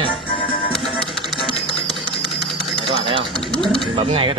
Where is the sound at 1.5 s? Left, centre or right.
Left.